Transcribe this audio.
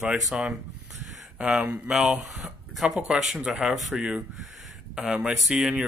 Advice on. Mel, a couple questions I have for you. I see in your